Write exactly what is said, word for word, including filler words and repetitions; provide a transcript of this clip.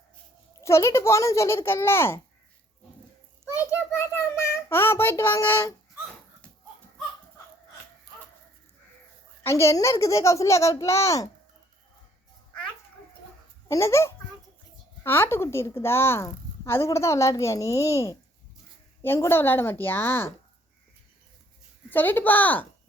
சொல்லிட்டு போகணும்னு சொல்லியிருக்கல்ல. ஆ, போயிட்டு வாங்க. அங்கே என்ன இருக்குது கௌசல்யா அக்கா வீட்டில்? என்னது, ஆட்டுக்குட்டி இருக்குதா? அது கூட தான் விளாடுறியா நீ? என் கூட விளையாட மாட்டியா? சொல்லிட்டு போ.